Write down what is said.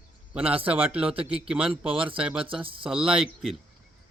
पण असं वाटलं होतं की किमान पवार साहेबाचा सल्ला ऐकतील.